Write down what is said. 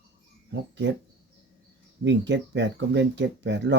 67 วิ่ง 7 8 กลมเด่น 78 ร